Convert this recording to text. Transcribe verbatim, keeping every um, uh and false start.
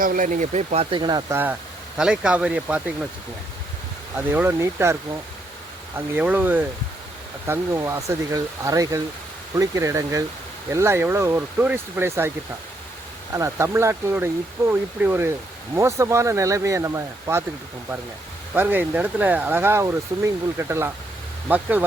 நீங்கள் போய் பார்த்தீங்கன்னா த தலைக்காவேரியை பார்த்தீங்கன்னு வச்சுக்கோங்க, அது எவ்வளோ நீட்டாக இருக்கும். அங்கே எவ்வளவு தங்கும் வசதிகள், அறைகள், குளிக்கிற இடங்கள் எல்லாம் எவ்வளோ ஒரு டூரிஸ்ட் பிளேஸ் ஆக்கிட்டான். ஆனால் தமிழ்நாட்டிலோட இப்போ இப்படி ஒரு மோசமான நிலைமையை நம்ம பார்த்துக்கிட்டு இருக்கோம். பாருங்கள் பாருங்கள், இந்த இடத்துல அழகாக ஒரு ஸ்விம்மிங் பூல் கட்டலாம். மக்கள்.